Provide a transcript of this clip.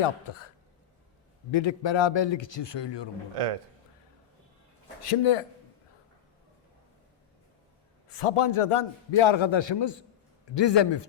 Yaptık. Birlik beraberlik için söylüyorum bunu. Evet. Şimdi Sapanca'dan bir arkadaşımız Rize.